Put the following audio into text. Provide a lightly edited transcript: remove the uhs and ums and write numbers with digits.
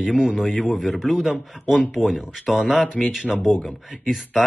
Ему, но его верблюдом, он понял, что она отмечена Богом и.